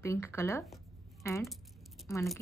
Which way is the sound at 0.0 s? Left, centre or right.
Centre.